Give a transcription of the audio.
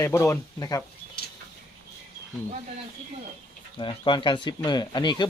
บ่โดนนะครับ ว่าตอนนั้น10 มื้อ นะก่อนการ10 มื้ออันนี้คือ